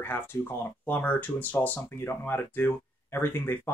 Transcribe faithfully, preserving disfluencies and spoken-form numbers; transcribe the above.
Have to call in a plumber to install something you don't know how to do. Everything they find.